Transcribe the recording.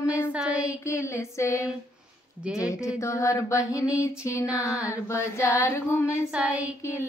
Cycle से। जेठ तोहर बहिनी छिनार बाजार घूमे साइकिल।